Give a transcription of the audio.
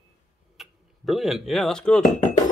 Brilliant, yeah, that's good.